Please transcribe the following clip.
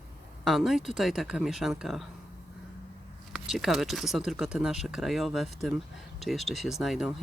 A no i tutaj taka mieszanka. Ciekawe, czy to są tylko te nasze krajowe w tym, czy jeszcze się znajdą.